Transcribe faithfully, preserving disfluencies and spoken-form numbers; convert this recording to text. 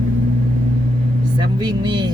แซมวิ่งนี่